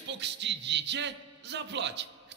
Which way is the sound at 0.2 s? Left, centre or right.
Right.